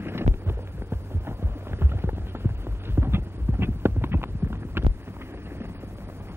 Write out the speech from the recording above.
(no speech)